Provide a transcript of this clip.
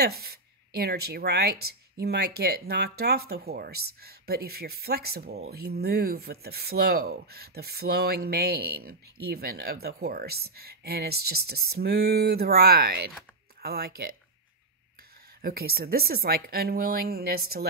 Energy, right? You might get knocked off the horse, but if you're flexible, you move with the flow, the flowing mane even of the horse, and it's just a smooth ride. I like it. Okay, so this is like unwillingness to let